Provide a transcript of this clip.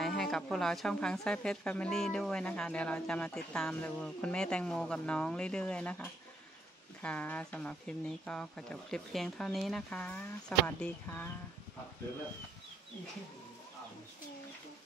ให้กับพวกเราช่องพังไส้เพชรแฟมิลี่ด้วยนะคะ เดี๋ยวเราจะมาติดตามดูคุณแม่แตงโมกับน้องเรื่อยๆนะคะ ค่ะสำหรับคลิปนี้ก็ขอจบคลิปเพียงเท่านี้นะคะ สวัสดีค่ะ เดือดแล้ว